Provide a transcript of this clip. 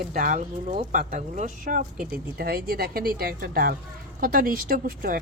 ডালগুলো পাতাগুলো সব কেটে দিতে হয়। এই যে দেখেন, এটা একটা ডাল, কত হৃষ্টপুষ্ট।